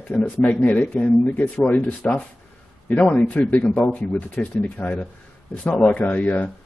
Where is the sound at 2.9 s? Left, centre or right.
Centre.